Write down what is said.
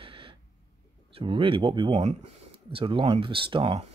So really what we want is a line with a star.